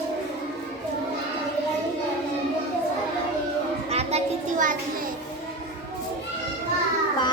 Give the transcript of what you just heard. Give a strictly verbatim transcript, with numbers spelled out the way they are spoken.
आता किती वाजले?